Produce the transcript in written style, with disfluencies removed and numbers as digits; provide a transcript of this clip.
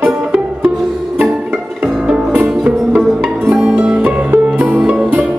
(no speech)